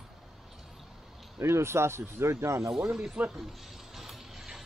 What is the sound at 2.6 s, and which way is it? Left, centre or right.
Speech, centre.